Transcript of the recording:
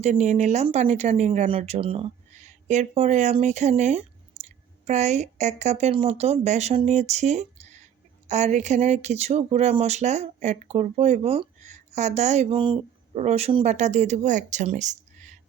নিয়ে নিলাম পানিটা নিংড়ানোর জন্য। এরপরে আমি এখানে প্রায় 1 কাপের মতো বেসন নিয়েছি। আর এখানে কিছু গুঁড়া মশলা অ্যাড করব এবং আদা এবং রসুন বাটা দিয়ে দেবো 1 চামচ।